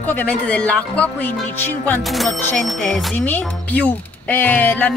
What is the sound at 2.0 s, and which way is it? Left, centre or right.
Speech, centre.